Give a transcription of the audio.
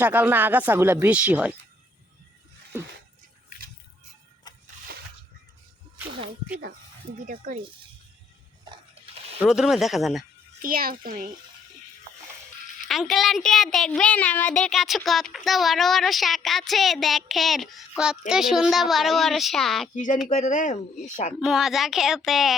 সকাল না আগাছাগুলা বেশি হয়। ভিডিও করি। রোদের মধ্যে দেখা যায় না। তুমি আঙ্কেল আন্টি দেখবেন আমাদের কাছে কত বড় বড় শাক আছে, দেখেন কত সুন্দর বড় বড় শাক। কি জানি কয় রে, শাক। মজা খেতে।